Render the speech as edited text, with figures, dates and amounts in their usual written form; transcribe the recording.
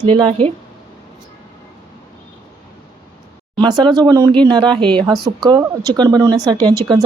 आहे. मसाला जो बनवून घेणार आहे हा सुक्कं चिकन बनवण्यासाठी आणि चिकनचा.